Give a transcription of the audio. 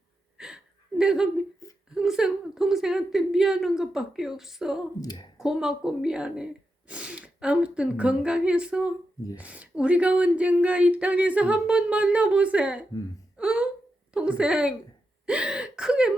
내가 항상 동생한테 미안한 것밖에 없어. 예. 고맙고 미안해. 아무튼 건강해서 예. 우리가 언젠가 이 땅에서 한번 만나보세. 동생 크게.